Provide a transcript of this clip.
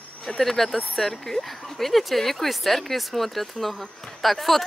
Это ребята с церкви. Видите, Вику из церкви смотрят много. Так, фотка.